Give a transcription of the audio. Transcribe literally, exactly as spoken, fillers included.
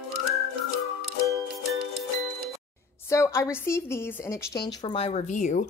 So I received these in exchange for my review.